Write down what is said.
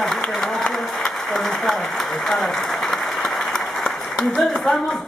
Así que gracias por estar aquí. Y entonces estamos.